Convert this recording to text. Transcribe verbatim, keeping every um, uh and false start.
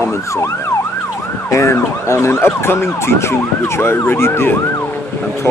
Comments on that. And on an upcoming teaching, which I already did, I'm talking.